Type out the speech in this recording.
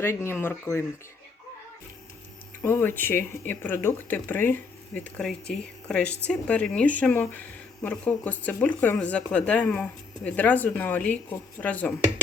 Середні морквинки. Овочі і продукти при відкритій кришці. Перемішуємо морковку з цибулькою, закладаємо відразу на олійку разом.